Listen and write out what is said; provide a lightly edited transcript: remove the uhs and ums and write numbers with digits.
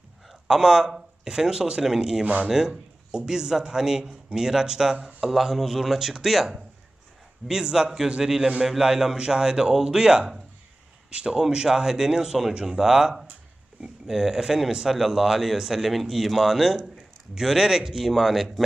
Ama Efendimiz sallallahu aleyhi ve sellemin imanı o bizzat hani Miraç'ta Allah'ın huzuruna çıktı ya, bizzat gözleriyle Mevla ile müşahede oldu ya, işte o müşahedenin sonucunda Efendimiz sallallahu aleyhi ve sellemin imanı görerek iman etme.